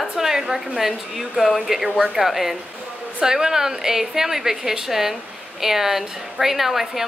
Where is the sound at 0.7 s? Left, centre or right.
Centre.